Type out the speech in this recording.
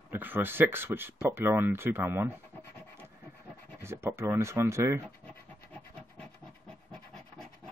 Looking for a 6, which is popular on the £2 one. Is it popular on this one too?